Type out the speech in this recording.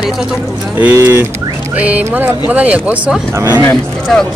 Ĩĩ. Mwathani agocwo. Amen. Njĩtagwo.